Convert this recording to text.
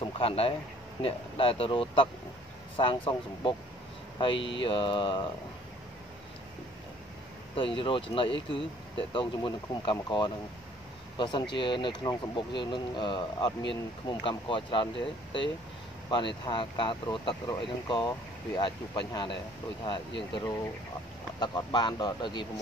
សំខាន់ដែរអ្នកដែលទៅរកទឹកសាងសង់សម្បុកហើយទៅរកចំណីអីគឺតកតងជាមួយនឹងឃ្មុំកម្មករហ្នឹងបើសិនជានៅក្នុងសម្បុកយើងនឹងអត់មានឃ្មុំកម្មករច្រើនទេបានន័យថាការទៅរកទឹករកអីហ្នឹងក៏វាអាចជួបបញ្ហាដែរដូចថាយើងទៅរកទឹកអត់បានដល់គេ។